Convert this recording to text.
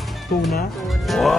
Tuna? Tuna.